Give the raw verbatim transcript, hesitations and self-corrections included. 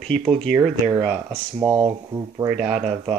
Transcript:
People Gear. They're uh, a small group right out of uh,